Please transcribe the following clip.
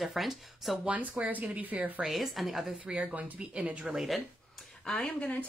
Different. So one square is going to be for your phrase and the other three are going to be image related. I am going to